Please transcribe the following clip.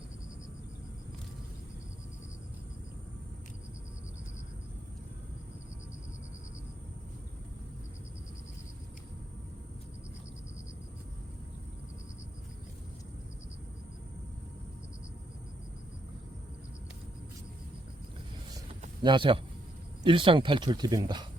안녕하세요. 일상탈출TV입니다.